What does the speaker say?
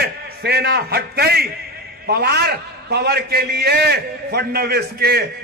सेना हटते ही पवार पवार के लिए फडणवीस के।